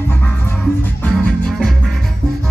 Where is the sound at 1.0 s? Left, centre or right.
Centre.